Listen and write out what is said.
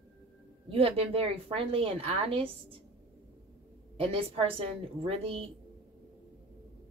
You have been very friendly and honest. And this person really